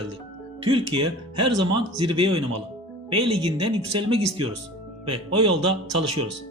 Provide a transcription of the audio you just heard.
Türkiye her zaman zirveye oynamalı. B liginden yükselmek istiyoruz ve o yolda çalışıyoruz.